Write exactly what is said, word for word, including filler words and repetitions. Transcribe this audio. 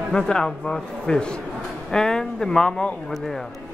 Not about fish. And the mama over there.